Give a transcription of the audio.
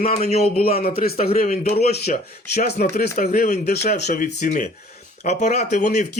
Ціна на нього була на 300 гривень дорожча, зараз на 300 гривень дешевша від ціни. Апарати вони в